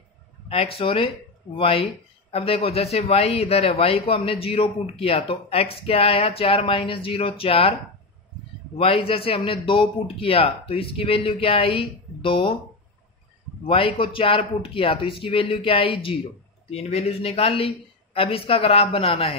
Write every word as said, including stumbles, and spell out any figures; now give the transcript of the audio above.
X और Y. अब देखो जैसे y इधर है, y को हमने जीरो पुट किया तो x क्या आया, चार माइनस जीरो चार। y जैसे हमने दो पुट किया तो इसकी वैल्यू क्या आई, दो। y को चार पुट किया तो इसकी वैल्यू क्या आई, जीरो। तीन वैल्यूज निकाल ली। अब इसका ग्राफ बनाना है।